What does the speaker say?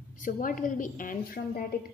So what will be n from that? It